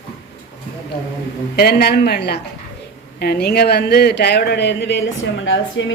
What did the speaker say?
எதனாலும் பண்ணலாம். நீங்கள் வந்து டயர்டோட இருந்து வேலை செய்ய மாட்டேன் அவசியம்.